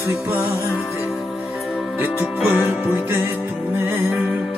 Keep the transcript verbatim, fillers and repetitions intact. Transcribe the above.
Soy parte de tu cuerpo y de tu mente.